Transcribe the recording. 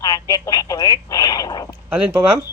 Date of birth. Alin po, ma'am?